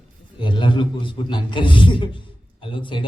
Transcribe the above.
ಎಲ್ಲರನ್ನೂ ಕೂರಿಸ್ಬಿಟ್ಟು ನಾನು ಕರೆಸಿ ಅಲ್ಲೋಗಿ ಸೈಡ್.